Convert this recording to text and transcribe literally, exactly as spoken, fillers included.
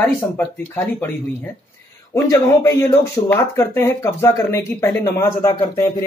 संपत्ति खाली पड़ी हुई हैं, उन जगहों पे ये लोग शुरुआत करते हैं कब्जा करने की। पहले नमाज अदा करते हैं, फिर।